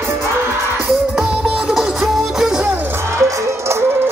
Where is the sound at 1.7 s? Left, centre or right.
Centre.